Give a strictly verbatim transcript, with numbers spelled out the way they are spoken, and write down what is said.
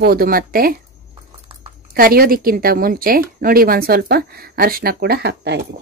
ಮತ್ತೆ ಕರಿಯೋದಕ್ಕಿಂತ ಮುಂಚೆ ನೋಡಿ ಒಂದು ಸ್ವಲ್ಪ ಅರಿಶಿನ ಕೂಡ ಹಾಕ್ತಾ ಇದ್ದೀನಿ.